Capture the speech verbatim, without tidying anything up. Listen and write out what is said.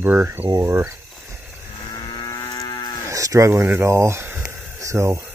Or struggling at all. So.